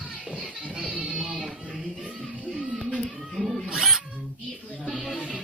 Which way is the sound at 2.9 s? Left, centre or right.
Centre.